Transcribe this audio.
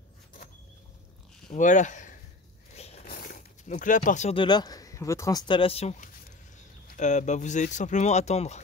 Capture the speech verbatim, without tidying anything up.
Voilà. Donc là, à partir de là, votre installation, euh, bah, vous allez tout simplement attendre.